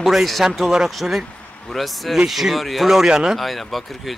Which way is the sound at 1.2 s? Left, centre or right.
Centre.